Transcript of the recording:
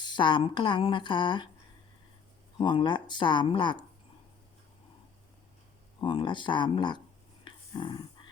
3 ครั้งนะคะ ห่วงละ3หลัก ห่วงละ3หลัก